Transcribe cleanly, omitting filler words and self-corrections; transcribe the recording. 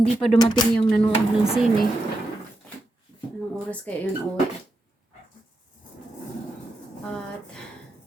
Hindi pa dumating yung nanood ng sine. Anong oras kaya yun uwi? At